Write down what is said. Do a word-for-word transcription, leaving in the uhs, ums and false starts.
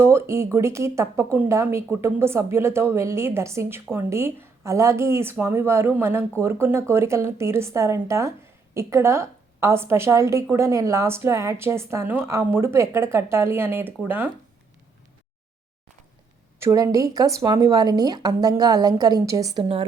So ఈ గుడికి తప్పకుండా మీ కుటుంబ సభ్యులతో వెళ్ళి దర్శించుకోండి. అలాగే ఈ స్వామివారు మనం కోరుకున్న కోరికలను తీరుస్తారంట. ఇక్కడ ఆ స్పెషాలిటీ కూడా నేను లాస్ట్లో యాడ్ చేస్తాను, ఆ ముడుపు ఎక్కడ కట్టాలి అనేది కూడా. చూడండి, ఇక స్వామివారిని అందంగా అలంకరించేస్తున్నారు.